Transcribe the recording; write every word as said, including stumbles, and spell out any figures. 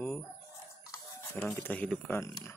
Sekarang kita hidupkan.